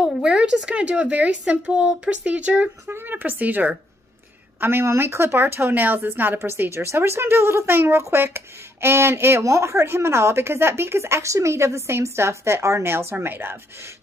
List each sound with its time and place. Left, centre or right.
0.2 s speech: centre
2.9 s speech: right
4.6 s speech: right
9.5 s speech: right